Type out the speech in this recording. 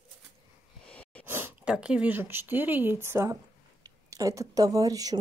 Так, я вижу 4 яйца. Этот товарищ у